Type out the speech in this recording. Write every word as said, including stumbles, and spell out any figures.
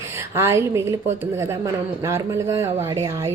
Oil మిగిలిపోతుంది కదా, మనం నార్మల్గా వాడే ఆయిల్.